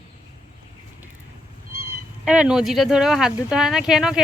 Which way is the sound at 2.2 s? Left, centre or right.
Centre.